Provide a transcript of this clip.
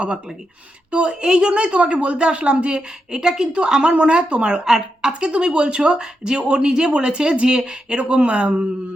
অবাক লাগে। তো এই জন্যই তোমাকে বলতে আসলাম যে এটা কিন্তু আমার মনে হয় তোমার। আর আজকে তুমি বলছো যে ও নিজে বলেছে যে এরকম।